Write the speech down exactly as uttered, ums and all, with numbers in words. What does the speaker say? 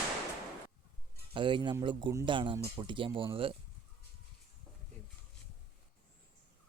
അത് കഴിഞ്ഞ് നമ്മൾ ഗുണ്ടാണ് നമ്മൾ പൊട്ടിക്കാൻ പോകുന്നത്.